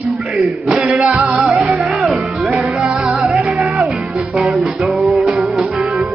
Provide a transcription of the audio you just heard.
To blame. Let it out. Let it out. Let it out. Let it out. Before you go.